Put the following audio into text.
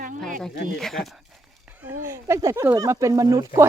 พากันกินข้าว ตั้งแต่เกิดมาเป็นมนุษย์ก็